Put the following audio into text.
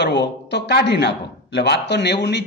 કરવો તો કાઢી નાખો. એટલે વાત તો 90ની.